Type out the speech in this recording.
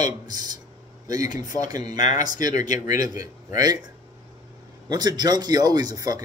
Drugs that you can fucking mask it or get rid of it, right? Once a junkie, always a fucking